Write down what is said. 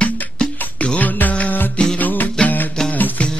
Dona tiro dada.